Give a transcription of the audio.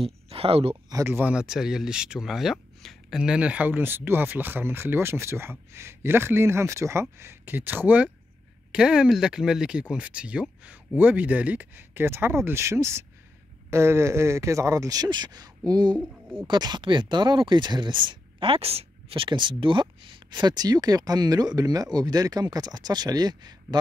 حاولوا هاد ال vanne التالية اللي شفتوا معايا اننا نحاولوا نسدوها في الآخر، ما نخليوهاش مفتوحة. الا خليناها مفتوحة كيتخوى كامل داك الماء اللي كيكون في ال tuyau، وبذلك كيتعرض للشمس وكتلحق به الضرر وكيتهرس. عكس فاش كنسدوها فال tuyau كيبقى مملوء بالماء، وبذلك ما كتاثرش عليه.